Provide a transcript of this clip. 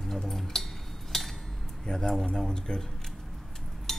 Another one. Yeah, that one's good.